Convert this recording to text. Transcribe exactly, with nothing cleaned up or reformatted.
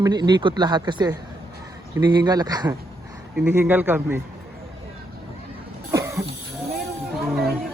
Inikot lahat kasi hinihingal, hinihingal kami. Mm.